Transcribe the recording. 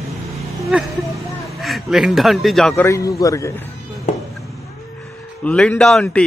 Linda aunty झाक रही यूं करके। Linda aunty.